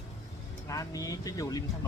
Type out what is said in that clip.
ร้านนี้จะอยู่ริมถนน